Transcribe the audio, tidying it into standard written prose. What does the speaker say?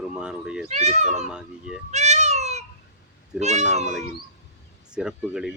பெருமானுடைய திருத்தலமாகிய திருவண்ணாமலையின் சிறப்புகளில்.